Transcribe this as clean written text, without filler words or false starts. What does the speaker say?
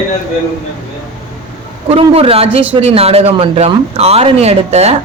குறும்பூர் ராஜேஸ்வரி நாடக மன்றம் ஆரணி அடுத்த